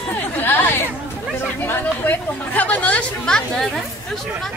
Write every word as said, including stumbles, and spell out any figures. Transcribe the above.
Ay. No puede tomar. No.